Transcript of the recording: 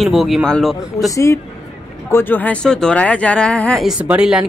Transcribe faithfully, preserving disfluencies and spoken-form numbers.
Bogie मान लो, उसी को जो है सो दोहराया जा रहा है इस बड़ी लाइन।